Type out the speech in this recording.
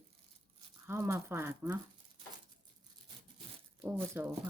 เข้ามาฝากเนาะ ผู้โส